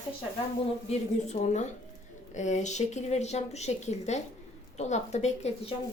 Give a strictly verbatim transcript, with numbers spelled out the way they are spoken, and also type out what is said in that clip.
Arkadaşlar ben bunu bir gün sonra e, şekil vereceğim. Bu şekilde dolapta bekleteceğim.